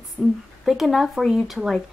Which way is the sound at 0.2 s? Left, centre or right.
Right.